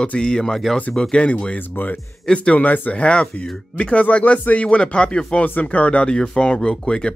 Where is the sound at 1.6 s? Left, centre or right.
Left.